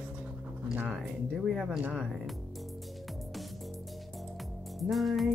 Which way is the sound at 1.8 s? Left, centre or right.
Centre.